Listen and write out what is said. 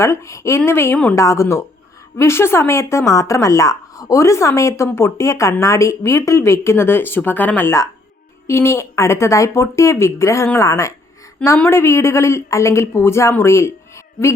എന്നിവയും ഉണ്ടാകുന്നു. വിഷു സമയത്ത് മാത്രമല്ല, ഒരു സമയത്തും പൊട്ടിയ കണ്ണാടി വീട്ടിൽ വെക്കുന്നത് ശുഭകരമല്ല. ഇനി അടുത്തതായി പൊട്ടിയ വിഗ്രഹങ്ങളാണ്. നമ്മുടെ വീടുകളിൽ അല്ലെങ്കിൽ പൂജാമുറിയിൽ.